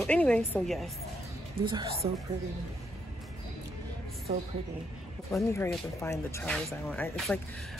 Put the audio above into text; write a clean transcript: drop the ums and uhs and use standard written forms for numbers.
Anyway, so yes, these are so pretty. So pretty. Let me hurry up and find the trolleys I want. It's like